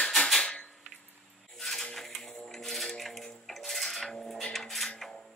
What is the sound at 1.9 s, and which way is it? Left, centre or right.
Typewriter, centre.